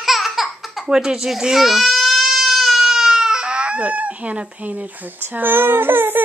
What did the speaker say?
What did you do? Look, Hannah painted her toes.